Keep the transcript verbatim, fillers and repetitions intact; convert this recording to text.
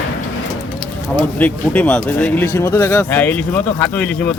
সামুদ্রিক পুঁটি মাছ, এই যে ইলিশের মতো দেখা যাচ্ছে। হ্যাঁ, ইলিশের মতো, খাতো ইলিশের মতো।